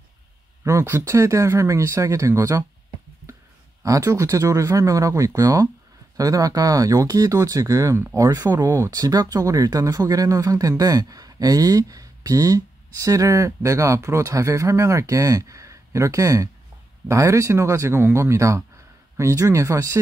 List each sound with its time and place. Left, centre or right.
0.7 s speech: right
3.8 s speech: right